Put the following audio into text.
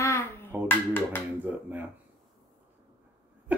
Hold your real hands up now.